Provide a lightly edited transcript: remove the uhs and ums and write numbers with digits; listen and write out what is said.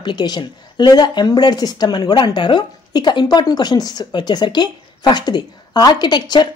Application లేదా embedded system అని కూడా అంటారు. ఇక ఇంపార్టెంట్ క్వశ్చన్స్ వచ్చేసరికి ఫస్ట్ది ఆర్కిటెక్చర్.